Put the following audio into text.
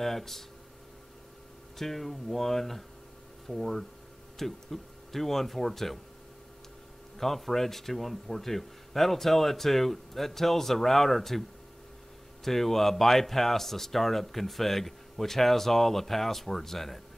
X 2142. 2142. Confreg 2142. That'll tell it to, that tells the router to bypass the startup config, which has all the passwords in it.